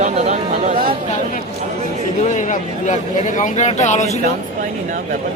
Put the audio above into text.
দাদা, আমি ভালো আছি। এটা কাউন্টার একটা ভালো ছিল। চান্স পাইনি না ব্যাপার।